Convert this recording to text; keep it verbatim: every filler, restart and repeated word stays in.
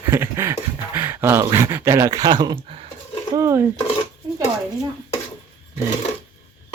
ออกแต่ละคำโอ้ย มันจ่อยนี่เนาะ นี่